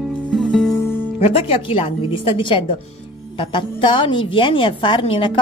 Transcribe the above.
Guarda che occhi languidi, sta dicendo: Papà Tony, vieni a farmi una cosa.